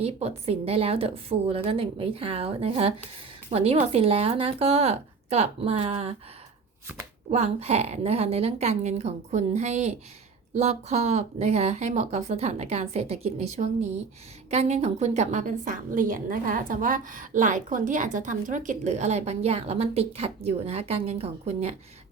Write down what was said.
ปลดสินได้แล้ว The Fool แล้วก็หนึ่งไม้เท้านะคะ หมดหนี้หมดสินแล้วนะก็กลับมา วางแผนนะคะในเรื่องการเงินของคุณให้ รอบคอบนะคะให้เหมาะกับสถานการณ์เศรษฐกิจในช่วงนี้ การเงินของคุณกลับมาเป็น3เหรียญนะคะอาจจะว่าหลายคนที่อาจจะทำธุรกิจหรืออะไรบางอย่าง แล้วมันติดขัดอยู่นะคะการเงินของคุณเนี่ย